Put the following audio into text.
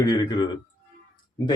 இருக்கிறது. இந்த